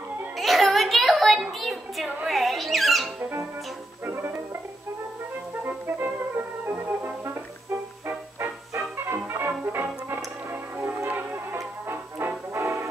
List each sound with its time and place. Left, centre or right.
0.4 s a sound: centre
2.2 s speech: centre
3.2 s music: right
5.6 s music: right
11.9 s brass instrument: right